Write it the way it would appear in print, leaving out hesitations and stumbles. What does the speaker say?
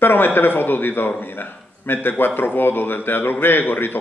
Però mette le foto di Taormina, mette quattro foto del teatro greco, Rito.